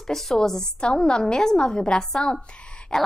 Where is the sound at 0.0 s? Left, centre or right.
Centre.